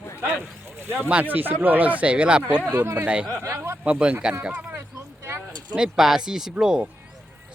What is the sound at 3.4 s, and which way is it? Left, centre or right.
Speech, right.